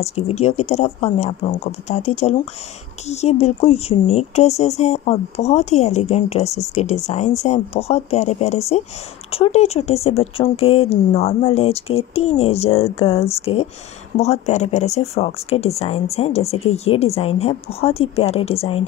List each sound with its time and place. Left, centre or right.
0.0 s speech: left